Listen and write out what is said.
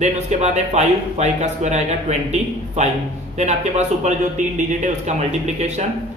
Then उसके बाद है 5, 5 का स्क्वायर आएगा 25। Then आपके पास ऊपर जो 3 डिजिट है उसका मल्टीप्लीकेशन।